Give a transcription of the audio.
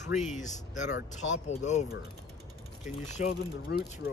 Trees that are toppled over. Can you show them the roots real